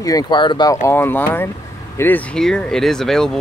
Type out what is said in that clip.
You inquired about online. It is here. It is available.